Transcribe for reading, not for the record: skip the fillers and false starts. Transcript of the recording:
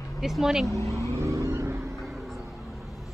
This morning.